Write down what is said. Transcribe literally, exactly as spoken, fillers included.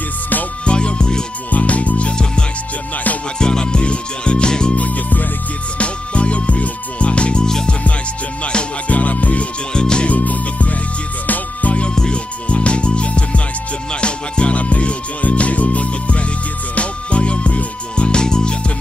Get smoked by a real one. I hate ya. Tonight's the night. I got a real one, kill one. You finna get smoked by a real one. I hate ya. Tonight's the night. I got a real one, kill one. You finna get smoked by a real one. I hate ya. Tonight's the night. I got a real one, kill one. You finna get smoked by a real one. I hate ya.